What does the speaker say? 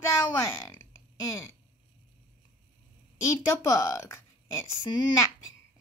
That land and eat the bug and snap.